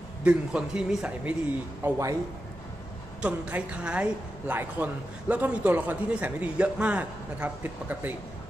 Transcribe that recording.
ดึงคนที่นิสัยไม่ดีเอาไว้ จนท้ายๆหลายคน แล้วก็มีตัวละครที่นิสัยไม่ดีเยอะมากนะครับผิดปกติ